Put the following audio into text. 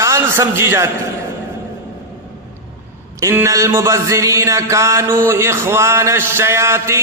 समझी जाती है। इन्नल मुबज़्ज़िरीन कानू इख़वान।